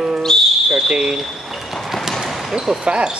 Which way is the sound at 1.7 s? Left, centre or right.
Centre.